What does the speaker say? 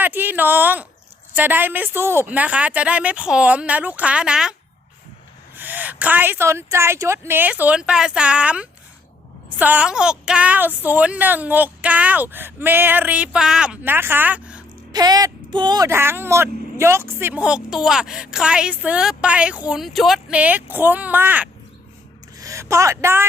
ที่น้องจะได้ไม่ซูบนะคะ จะได้ไม่ผอมนะลูกค้านะ ใครสนใจชุดนี้ 083 269 0169 เมรีฟาร์มนะคะ เพศผู้ทั้งหมดยก 16 ตัว ใครซื้อไปขุนชุดนี้คุ้มมาก เพราะได้